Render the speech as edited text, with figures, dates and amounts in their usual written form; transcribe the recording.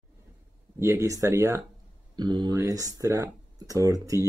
Y aquí estaría nuestra tortilla.